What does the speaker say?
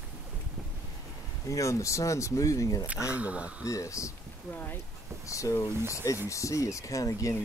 You know, and the sun's moving at an angle like this. Right. So, as you see, it's kind of getting